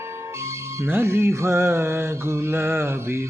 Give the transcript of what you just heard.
ನಲಿವ ಗುಲಾಬಿ.